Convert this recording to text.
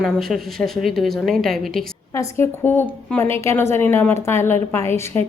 আমার শ্বশুর শাশুড়ি দুইজনেই ডায়াবেটিক্স। আজকে খুব মানে কেন জানি না আমার তালের পায়েস খাইতে।